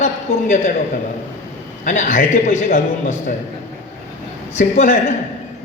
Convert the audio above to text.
करून घेताय डोक्याला आणि आहे ते पैसे घालवून बसताय. सिम्पल आहे ना?